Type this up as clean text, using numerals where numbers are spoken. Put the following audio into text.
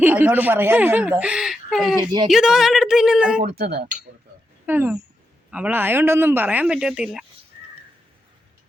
അതിനോട് പറയാൻ എന്താ? അത് ശരിയാക്കി. അയ്യോ, തോന്നാണ്ട് എടുത്ത് തിന്നുന്നു. അത് കൊടുത്തതാ. ആണോ? അവളായോണ്ടൊന്നും പറയാൻ പറ്റത്തില്ല.